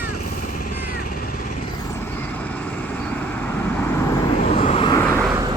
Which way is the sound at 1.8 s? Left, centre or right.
Centre.